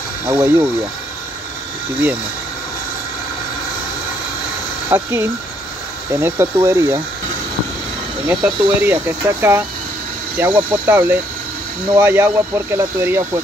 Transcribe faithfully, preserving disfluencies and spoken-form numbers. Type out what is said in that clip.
Agua de lluvia. Aquí viene. Aquí, en esta tubería, en esta tubería que está acá, de agua potable, no hay agua porque la tubería fue